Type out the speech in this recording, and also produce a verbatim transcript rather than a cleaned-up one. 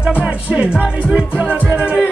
The Mac shit, ninety-three till infinity.